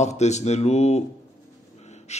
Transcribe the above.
Տեսնելու։